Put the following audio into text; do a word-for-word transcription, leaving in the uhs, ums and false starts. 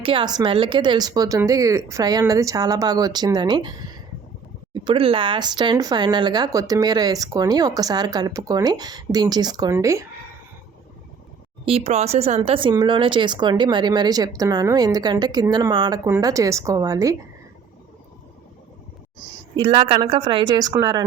ఆ స్మెల్కే తెలిసిపోతుంది ఫ్రై అన్నది చాలా బాగా వచ్చిందని. ఇప్పుడు లాస్ట్ అండ్ ఫైనల్గా కొత్తిమీర వేసుకొని ఒకసారి కలుపుకొని దించేసుకోండి. ఈ ప్రాసెస్ అంతా సిమ్లోనే చేసుకోండి, మరీ మరీ చెప్తున్నాను, ఎందుకంటే కిందన మాడకుండా చేసుకోవాలి. ఇలా కనుక ఫ్రై చేసుకున్నారంటే.